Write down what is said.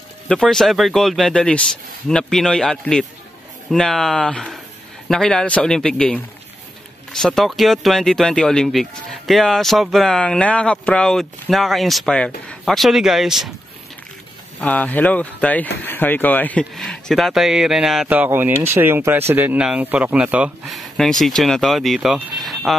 The first ever gold medalist na Pinoy athlete na nakilala sa Olympic Game sa Tokyo 2020 Olympics. Kaya sobrang nakaka-proud, nakaka-inspire. Actually guys, hello Tay. Hi Kawai. Si Tatay Renato Acunin, siya yung president ng purok na to, ng sitio na to dito.